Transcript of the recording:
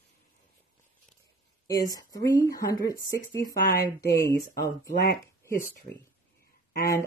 Is 365 Days of Black History. And